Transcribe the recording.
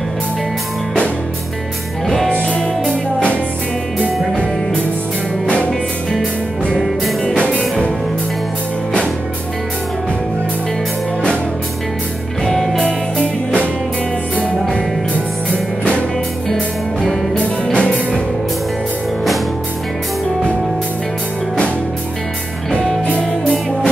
Watching the lights in the rain, it's the rubble streams and desert. My love for you was the life, it's the countdown when desert. Making the